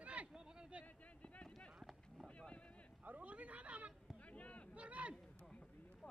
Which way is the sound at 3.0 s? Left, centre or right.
Right.